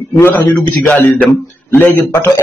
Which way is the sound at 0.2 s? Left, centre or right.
Left.